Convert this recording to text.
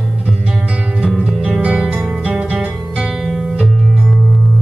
(no speech)